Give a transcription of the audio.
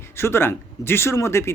সুতরাং যিশুর মধ্যে।